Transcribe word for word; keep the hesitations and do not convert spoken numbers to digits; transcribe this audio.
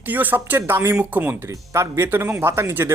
দ্বিতীয় সবচেয়ে দামি মুখ্যমন্ত্রী, তার বেতন এবং ভাতা নিচে।